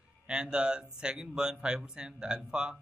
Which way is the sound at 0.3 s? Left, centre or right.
Centre.